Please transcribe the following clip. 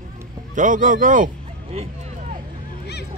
Go, go, go.